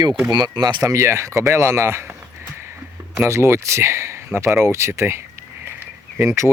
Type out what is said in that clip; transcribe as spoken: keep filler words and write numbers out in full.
Бо у нас там є кобила на, на жлудці, на паровці. Та й він чує.